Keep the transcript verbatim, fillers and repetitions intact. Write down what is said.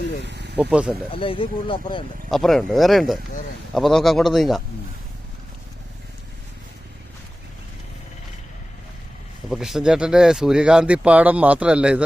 മുപ്പത് സെൻറ്റ്. അല്ല, ഇത് കൂടുതൽ അപ്പുറമുണ്ട്. അപ്പുറമുണ്ട്, വേറെ ഉണ്ട്. അപ്പോൾ നമുക്ക് അങ്ങോട്ട് നീങ്ങാം. അപ്പോൾ കൃഷ്ണൻ ചേട്ടന്റെ സൂര്യകാന്തി പാടം മാത്രമല്ല ഇത്.